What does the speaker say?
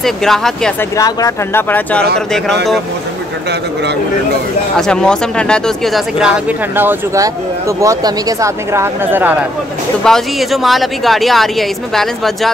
से ग्राहक कैसा है? ग्राहक बड़ा ठंडा पड़ा है, चारों तरफ देख रहा हूँ तो। मौसम भी ठंडा है तो ग्राहक भी ठंडा हो। अच्छा, मौसम ठंडा है तो उसकी वजह से ग्राहक भी ठंडा हो चुका है, तो बहुत कमी के साथ में ग्राहक नजर आ रहा है। तो बाबूजी ये जो माल अभी गाड़ियाँ आ रही है इसमें बैलेंस बच जाता?